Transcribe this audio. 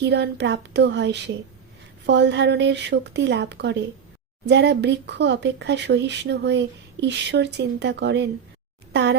কিরণ প্রাপ্ত হয় সে, ফলধারণের শক্তি লাভ করে। যারা বৃক্ষ অপেক্ষা সহিষ্ণু হয়ে ঈশ্বর চিন্তা করেন, তাঁরা।